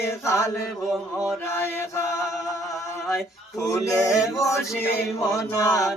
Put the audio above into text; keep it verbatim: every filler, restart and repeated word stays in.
খাল বোমরায় খায়, ফুলে বসি মনা।